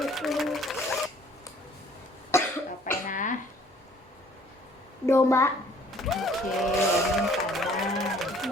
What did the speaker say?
ต่อไปนะ โดมะ โอเคอันนี้มันปั่นได้